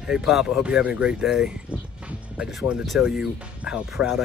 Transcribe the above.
Hey Pop, I hope you're having a great day. I just wanted to tell you how proud